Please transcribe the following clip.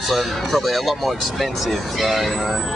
So probably a lot more expensive, so you know.